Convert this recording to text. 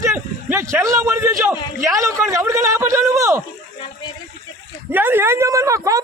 మేము చెల్ల కూడా చేసావు. ఏదో ఎవరికైనా ఆపట్లే నువ్వు. ఏం చేయమని మా.